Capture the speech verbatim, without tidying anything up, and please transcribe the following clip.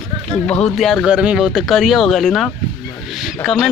बहुत यार गर्मी बहुत करिया हो गई ना। कमेंट।